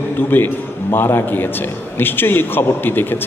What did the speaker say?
ডুবে মারা গিয়েছে। নিশ্চয়ই এই খবরটি দেখেছেন।